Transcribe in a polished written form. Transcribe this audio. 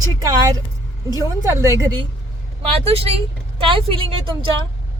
Car घेऊन चाललोय घरी. मातोश्री, काय फिलिंग आहे तुमच्या?